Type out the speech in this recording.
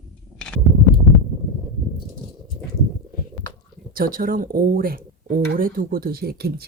저처럼 오래 오래 두고 드실 김치.